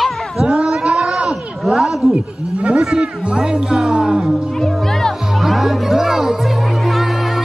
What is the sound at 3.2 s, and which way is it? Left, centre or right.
Music, centre.